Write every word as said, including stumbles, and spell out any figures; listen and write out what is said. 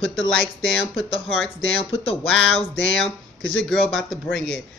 Put the likes down, put the hearts down, put the wows down, because your girl about to bring it.